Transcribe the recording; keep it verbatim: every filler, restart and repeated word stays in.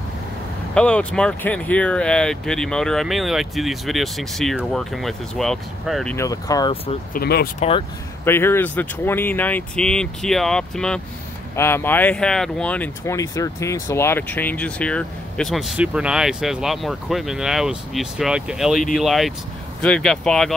Hello, it's Mark Kent here at Goodie Motor. I mainly like to do these videos so you can see you're working with as well, because you probably already know the car for, for the most part. But here is the twenty nineteen Kia Optima. Um, I had one in twenty thirteen, so a lot of changes here. This one's super nice. It has a lot more equipment than I was used to. I like the L E D lights because they've got fog